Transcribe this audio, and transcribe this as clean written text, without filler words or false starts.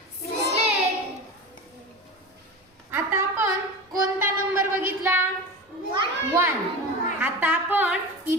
Slate. आता आपण कोणता नंबर बघितला? 1. आता आपण.